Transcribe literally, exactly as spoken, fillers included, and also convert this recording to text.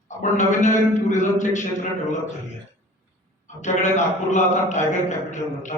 आपण नवीन नवीन टुरिझमचे क्षेत्र डेव्हलप झाली आहेत. आमच्याकडे नागपूरला आता टायगर कॅपिटल म्हणतात.